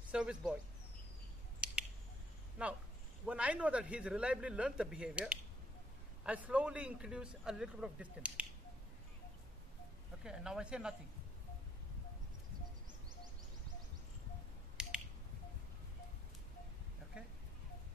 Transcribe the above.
Service boy. Now, when I know that he's reliably learned the behavior, I slowly introduce a little bit of distance. Okay, and now I say nothing. Okay.